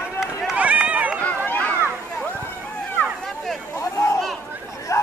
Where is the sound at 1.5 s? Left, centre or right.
Left.